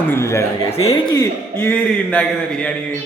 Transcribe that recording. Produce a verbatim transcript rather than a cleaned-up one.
ഒന്നുമില്ലായിരുന്നു guys. എനിക്ക് ഇവര് ഉണ്ടാക്കുന്ന ബിരിയാണി.